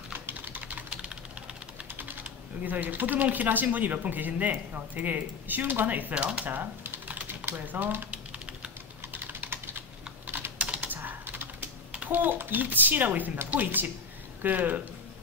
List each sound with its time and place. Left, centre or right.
0.1 s typing: right
1.9 s typing: right
2.2 s speech: right
6.1 s speech: right
6.4 s speech: right
7.2 s typing: right
7.6 s speech: right
8.1 s typing: right
9.1 s typing: right
10.6 s typing: right
10.9 s typing: right
12.1 s speech: right